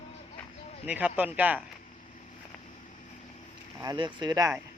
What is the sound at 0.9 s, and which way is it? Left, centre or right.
Speech, centre.